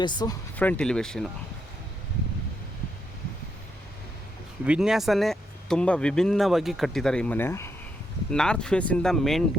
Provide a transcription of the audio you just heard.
Face, front ಎಲಿವೇಶನು. ವಿನ್ಯಾಸನೇ ತುಂಬ ವಿಭಿನ್ನವಾಗಿ ಕಟ್ಟಿದ್ದಾರೆ ಈ ಮನೆ. North ಫೇಸಿಂದ main.